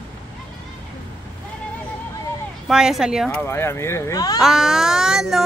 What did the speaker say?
Vaya, salió. Ah, vaya, mire, ve. Ah, no.